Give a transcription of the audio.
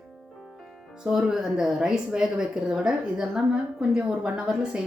சோறு அந்த ரைஸ் வேக வைக்கிறத விட இதெல்லாம் கொஞ்சம் ஒரு 1 ஹவரில்.